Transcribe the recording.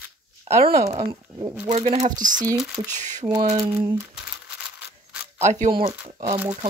I don't know. We're gonna have to see which one I feel more comfortable.